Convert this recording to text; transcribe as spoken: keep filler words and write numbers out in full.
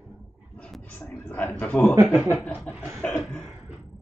Same as I had before.